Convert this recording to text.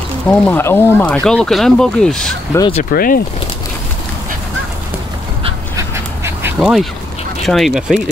Oh my god, look at them buggers. Birds of prey. Why? Trying to eat my feet.